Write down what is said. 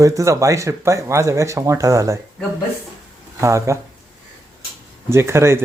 होय, तुझा बायसेप पाय माझ्यापेक्षा मोठा झालाय. गब्बस. हा का? जे खरं आहे ते.